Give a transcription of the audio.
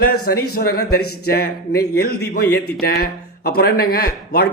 சனீஸ்வரரை தரிசித்தேன், எள் தீபம் ஏற்றிட்டேன். அப்புறம் என்னங்க, வாழ்க்கை.